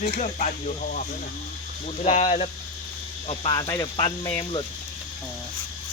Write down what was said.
มีเครื่องปั่นอยู่ เอาออกแล้วนะ เวลาแล้ว เอาปลาไปเดี๋ยวปั่นแมมหลุด อ๋อ